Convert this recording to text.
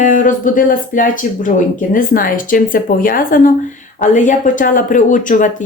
Розбудила сплячі бруньки. Не знаю, з чим це пов'язано, але я почала приучувати.